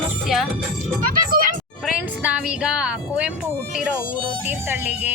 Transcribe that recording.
Friends, ನಾವೀಗ ಕುವೆಂಪು ಹುಟ್ಟಿರೋ ಊರು ತೀರ್ಥಹಳ್ಳಿಗೆ.